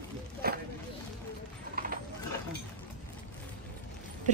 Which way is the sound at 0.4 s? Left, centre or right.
Right.